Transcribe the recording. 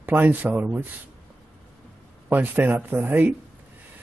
Plain solid, which won't stand up to the heat.